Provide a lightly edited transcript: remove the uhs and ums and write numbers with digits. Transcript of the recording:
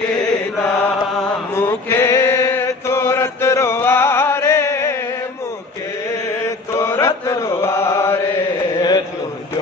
مون کي ٿو رت روئاري، مون کي ٿو رت روئاري. تنهنجو۔